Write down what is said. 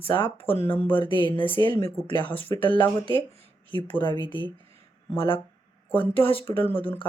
Phone number दे, नसेल मी कुठल्या हॉस्पिटलला होते ही पुरावे दे. मला कोणत्या हॉस्पिटलमधून.